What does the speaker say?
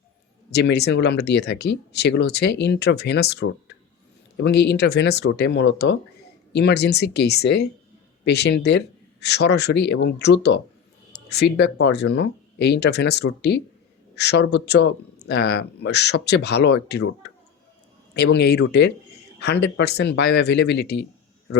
যে মেডিসিনগুলো আমরা দিয়ে থাকি সেগুলো হচ্ছে ইন্ট্রাভেনাস রুট। এবং এই ইন্ট্রাভেনাস রুটে মূলত ইমার্জেন্সি কেসে পেশেন্টদের সরাসরি এবং দ্রুত ফিডব্যাক পাওয়ার জন্য এই ইন্ট্রাভেনাস রুটটি সর্বোচ্চ সবচেয়ে ভালো একটি রুট এবং এই রুটের 100% বায়ো অ্যাভেলেবিলিটি।